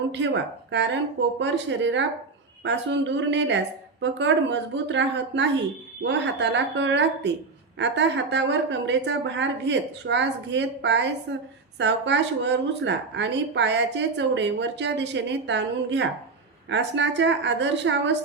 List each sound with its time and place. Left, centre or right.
0.1 s a woman's voice: right